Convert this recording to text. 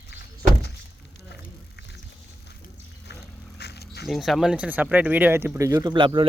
దీనికి సంబంధించిన separate video అయితే ఇప్పుడు యూట్యూబ్లో అప్లోడ్.